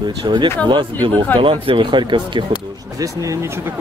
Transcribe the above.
Человек Влас Белов, талантливый харьковский художник. Здесь ничего такого.